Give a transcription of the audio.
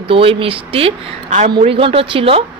দই, মিষ্টি আর মুড়িঘণ্ট ছিল।